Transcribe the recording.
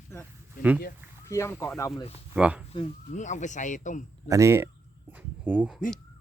เห็นเพี้ยมันเกาะดำเลย วะ เอาไปใส่ต้ม อันนี้หู นี่